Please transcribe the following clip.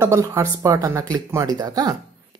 Hotspot ಅನ್ನು click ಮಾಡಿದಾಗ.